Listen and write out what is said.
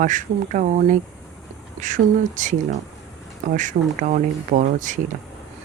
ওয়াশরুমটা অনেক সুন্দর ছিল, ওয়াশরুমটা অনেক বড় ছিল।